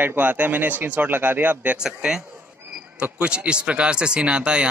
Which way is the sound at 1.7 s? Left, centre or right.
Centre.